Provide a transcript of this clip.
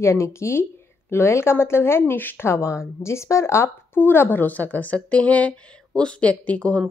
यानी कि लॉयल का मतलब है निष्ठावान, जिस पर आप पूरा भरोसा कर सकते हैं, उस व्यक्ति को हम।